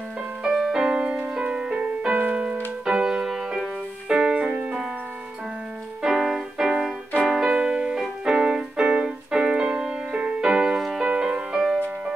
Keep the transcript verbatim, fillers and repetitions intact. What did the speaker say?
(no speech)